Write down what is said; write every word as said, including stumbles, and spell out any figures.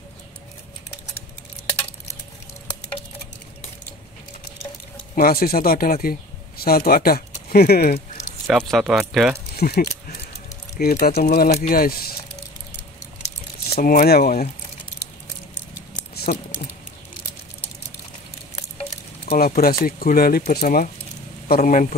Masih satu ada lagi. Satu ada. Siap, satu ada. Kita cemplungkan lagi guys. Semuanya pokoknya. Set. Kolaborasi gulali bersama permen.